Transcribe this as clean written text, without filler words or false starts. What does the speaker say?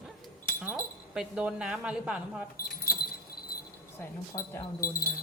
เอาไปโดนน้ำมาหรือเปล่าน้องพอด ใส่น้องพอดจะเอาโดนน้ำ